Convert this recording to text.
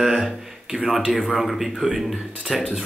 Give you an idea of where I'm going to be putting detectors.